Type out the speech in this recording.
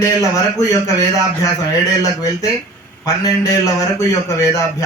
ఏళ్ల వరకు ఈ యొక్క వేదాభ్యాసం, 7 ఏళ్లకు వెళ్తే 12 ఏళ్ల వరకు ఈ యొక్క వేదాభ్యాసం.